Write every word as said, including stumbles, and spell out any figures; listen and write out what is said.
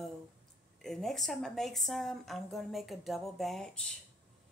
The next time I make some, I'm gonna make a double batch.